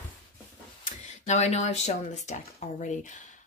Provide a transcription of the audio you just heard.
Now, I know I've shown this deck already.